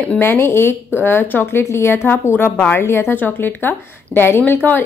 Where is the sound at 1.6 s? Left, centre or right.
Left.